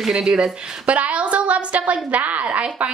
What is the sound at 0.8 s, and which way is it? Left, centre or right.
A woman's voice, right.